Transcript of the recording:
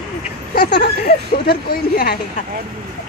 उधर कोई नहीं आएगा।